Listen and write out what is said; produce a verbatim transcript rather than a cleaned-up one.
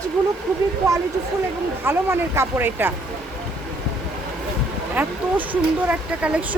এগুলো খুবই কোয়ালিটিফুল এবং ভালো মানের কাপড়। এটা এত সুন্দর একটা কালেকশন।